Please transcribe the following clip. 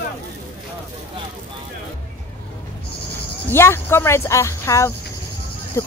Yeah, comrades, I have to